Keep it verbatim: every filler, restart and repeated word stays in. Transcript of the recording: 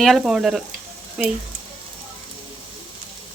ధనియాల పౌడరు వెయ్యి.